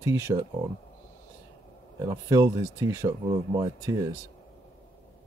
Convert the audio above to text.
T-shirt on, and I filled his T-shirt full of my tears.